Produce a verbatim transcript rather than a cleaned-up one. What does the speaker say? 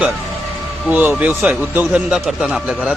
व- व्यवसाय उद्योगधंदा करताना आपल्या घरात.